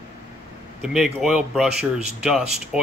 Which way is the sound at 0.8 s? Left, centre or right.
Centre.